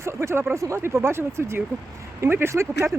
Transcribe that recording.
Почала прасувати і побачила цю дірку. І ми пішли купляти.